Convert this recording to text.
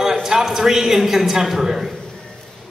All right, top three in contemporary.